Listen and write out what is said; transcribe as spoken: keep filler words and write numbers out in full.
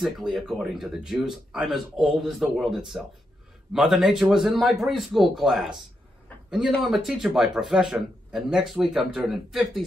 Basically, according to the Jews, I'm as old as the world itself. Mother Nature was in my preschool class. And you know, I'm a teacher by profession, and next week I'm turning fifty.